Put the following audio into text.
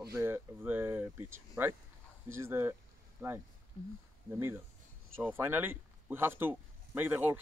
Of the pitch, right? This is the line, the middle. So finally, we have to make the goal.